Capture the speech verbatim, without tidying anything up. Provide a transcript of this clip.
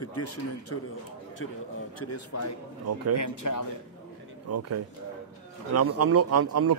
Conditioning to the to the uh, to this fight. Okay. And talent. Okay. And I'm I'm look I'm, I'm looking.